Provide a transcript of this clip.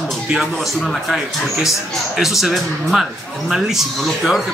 Tirando basura en la calle, porque eso se ve mal, es malísimo, lo peor que